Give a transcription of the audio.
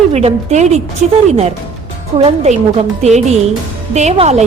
உறைவிடம் தேடிச் சிதறினர். குழந்தை முகம் தேடி தேவாலய.